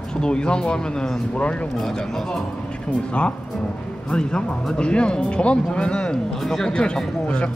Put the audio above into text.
저도 이상한 거 하면은 뭐라 하려고 아직 안 나왔어. 지켜보고 있어. 나? 난 이상한 거 안 하지. 그냥 저만 보면은 그냥 코트를 잡고 시작.